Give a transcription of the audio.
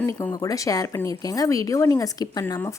இன்றைக்கி உங்கள் கூட ஷேர் பண்ணியிருக்கேங்க. வீடியோவை நீங்கள் ஸ்கிப் பண்ணாமல்